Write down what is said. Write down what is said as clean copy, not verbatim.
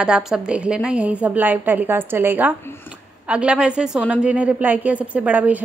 आप सब देख लेना, यही सब लाइव टेलीकास्ट चलेगा। अगला मैसेज सोनम जी ने रिप्लाई किया, सबसे बड़ा।